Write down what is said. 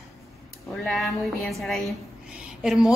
Hola, muy bien, Saraí. Hermosa.